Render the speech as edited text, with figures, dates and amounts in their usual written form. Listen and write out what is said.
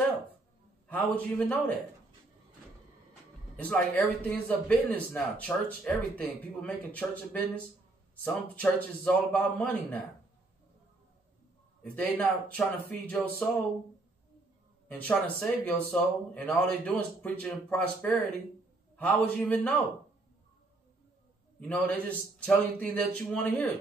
How would you even know that? It's like everything's a business now. Church, everything. People making church a business. Some churches is all about money now. If they not trying to feed your soul and trying to save your soul, and all they doing is preaching prosperity, how would you even know? You know, they just telling you things that you want to hear.